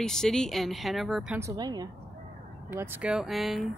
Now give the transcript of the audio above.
City in Hanover, Pennsylvania. Let's go and